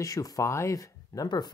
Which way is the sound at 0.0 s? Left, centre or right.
Left.